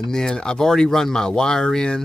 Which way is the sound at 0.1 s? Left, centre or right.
Centre.